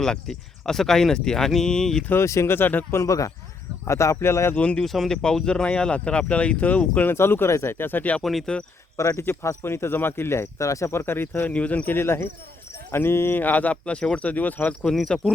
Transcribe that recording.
लागते, असं काही नसते. आणि इथं शेंगाचा ढग पण बघा, आता आपल्याला या 2 दिवसामध्ये पाऊस जर नाही आला तर आपल्याला इथं उकळणं चालू करायचं आहे. त्यासाठी आपण इथं पराठीचे फास पण इथं जमा केले आहेत. तर अशा प्रकारे इथं नियोजन केलेलं आहे आणि आज आपला शेवटचा दिवस हळद खोदणीचा पूर्ण.